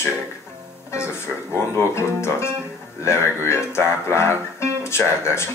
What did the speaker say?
Ez a föld gondolkodtat, levegője táplál, a csárdás.